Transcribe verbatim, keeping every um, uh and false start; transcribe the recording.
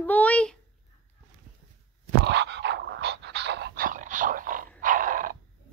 Boy.